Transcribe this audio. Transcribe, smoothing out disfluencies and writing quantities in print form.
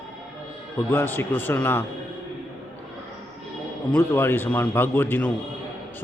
ભગવાન શ્રી કૃષ્ણના અમૃતવાણી સમાન ભાગવતજીનું.